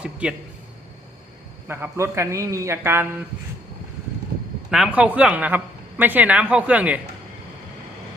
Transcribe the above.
17 นะครับ รถคันนี้มีอาการ น้ำเข้าเครื่องนะครับ ไม่ใช่น้ำเข้าเครื่องเนี่ย